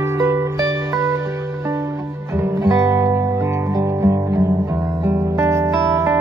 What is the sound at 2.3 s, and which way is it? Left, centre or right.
Music, right.